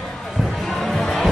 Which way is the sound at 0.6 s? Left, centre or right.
Centre.